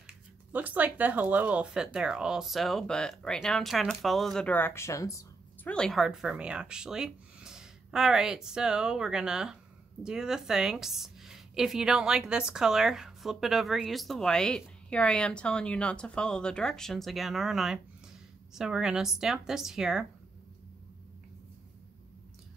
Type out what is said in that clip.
Looks like the hello will fit there also, but right now I'm trying to follow the directions. It's really hard for me, actually. All right, so we're gonna do the thanks. If you don't like this color, flip it over, use the white. Here I am telling you not to follow the directions again, aren't I? So we're gonna stamp this here.